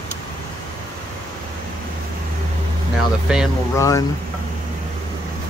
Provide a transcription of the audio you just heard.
Now the fan will run.